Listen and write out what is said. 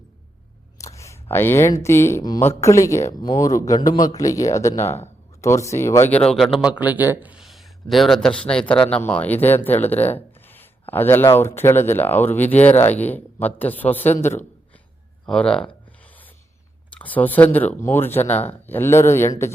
ಆ ಹೆಂಡ್ತಿ ಮಕ್ಕಳಿಗೆ, ಮೂರು ಗಂಡು ಮಕ್ಕಳಿಗೆ ಅದನ್ನು ತೋರಿಸಿ, ಇವಾಗಿರೋ ಗಂಡು ಮಕ್ಕಳಿಗೆ ದೇವರ ದರ್ಶನ ಈ ಥರ ನಮ್ಮ ಇದೆ ಅಂತ ಹೇಳಿದ್ರೆ ಅದೆಲ್ಲ ಅವ್ರು ಕೇಳೋದಿಲ್ಲ. ಅವರು ವಿಧೇಯರಾಗಿ ಮತ್ತು ಸೊಸೆಂದರು, ಅವರ ಸೊಸೆಂದರು ಮೂರು ಜನ, ಎಲ್ಲರೂ ಎಂಟು.